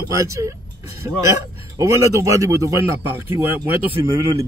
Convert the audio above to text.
Fatshi. Omona tovandi boye, tovandi na parking, moyen tofilme bino.